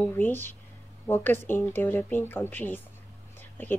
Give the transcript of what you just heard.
Wage workers in developing countries. Okay,